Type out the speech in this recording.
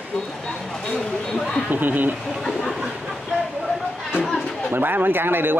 Mình bán bánh căn ở đây được.